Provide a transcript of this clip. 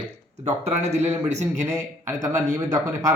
तर डॉक्टरांनी दिलेले मेडिसिन घेणे आणि त्यांना नियमित दाखवणे फार.